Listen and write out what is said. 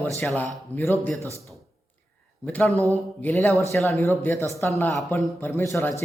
वर्षाला निरोप देत असतो. मित्रांनो, गेलेल्या वर्षाला निरोप देत असताना आपण परमेश्वराचे.